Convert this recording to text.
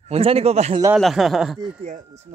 हुन्छ नि गोपाल, ल ल।